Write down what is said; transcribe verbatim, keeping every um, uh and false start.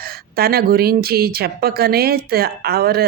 తన గురించి చెప్పకనే అవర.